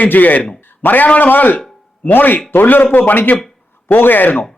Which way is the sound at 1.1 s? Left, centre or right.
Left.